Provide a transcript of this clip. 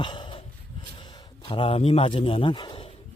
바람이 맞으면은.